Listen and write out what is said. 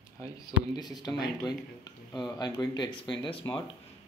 Hi, so in this system I'm going to explain the smart